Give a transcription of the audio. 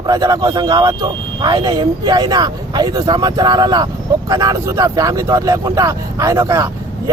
ప్రజల కోసం కావచ్చు, ఆయన ఎంపీ అయిన 5 సంవత్సరాల ఒక్కనాడు సుధా ఫ్యామిలీతో లేకుండా ఆయన ఒక